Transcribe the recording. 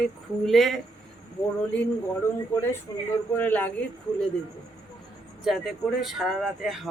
খুলে বোরোলিন গরম করে সুন্দর করে লাগিয়ে খুলে দেব, যাতে করে সারা রাতে।